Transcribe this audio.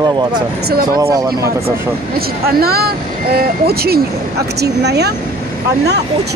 Целоваться. Целоваться, обниматься. Целовала меня только что. Значит, она очень активная, она очень.